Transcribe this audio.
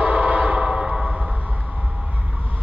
(no speech)